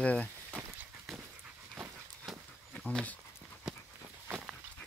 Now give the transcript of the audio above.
Anders.